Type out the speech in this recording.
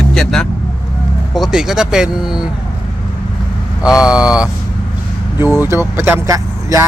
17 นะ ปกติก็จะเป็น อยู่จะประจำกะยา